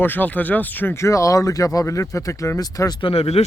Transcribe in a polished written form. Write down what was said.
Boşaltacağız çünkü ağırlık yapabilir, peteklerimiz ters dönebilir.